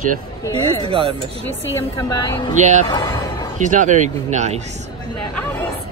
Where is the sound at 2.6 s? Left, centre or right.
Right.